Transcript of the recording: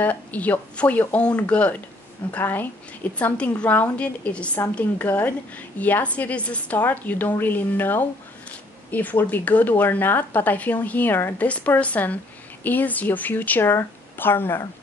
For your own good. Okay, it's something grounded, it is something good. Yes, it is a start. You don't really know if will be good or not, but I feel here this person is your future partner.